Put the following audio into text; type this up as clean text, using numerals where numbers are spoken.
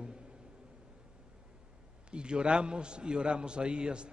Y lloramos y oramos ahí hasta